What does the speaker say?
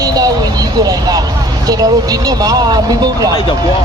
သားဝန်ကြီးကိုယ်တိုင်က ကျွန်တော်တို့ဒီနှစ်မှာ မီးပုံးပျံ လိုက်တော့ကွာ။